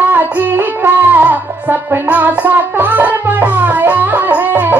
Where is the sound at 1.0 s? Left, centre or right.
Right.